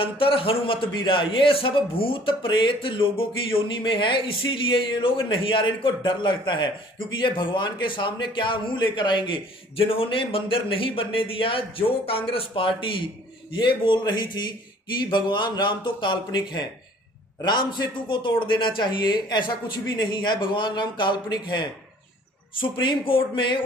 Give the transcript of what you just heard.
अंतर हनुमत बीरा, ये सब भूत प्रेत लोगों की योनि में है, इसीलिए ये लोग नहीं आ रहे, इनको डर लगता है क्योंकि ये भगवान के सामने क्या मुंह लेकर आएंगे। जिन्होंने मंदिर नहीं बनने दिया, जो कांग्रेस पार्टी ये बोल रही थी कि भगवान राम तो काल्पनिक हैं, राम सेतु को तोड़ देना चाहिए, ऐसा कुछ भी नहीं है, भगवान राम काल्पनिक हैं। सुप्रीम कोर्ट में।